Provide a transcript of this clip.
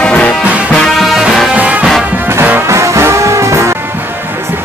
(no speech)